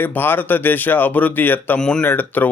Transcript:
ಭಾರತ ದೇಶ ಅಭಿವೃದ್ಧಿಯತ್ತ ಮುನ್ನಡೆಯುತ್ತಿರುವ.